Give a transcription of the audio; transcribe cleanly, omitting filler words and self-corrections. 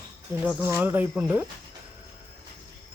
ഇതിന്റെ അകത്ത് 4 ടൈപ്പുണ്ട്.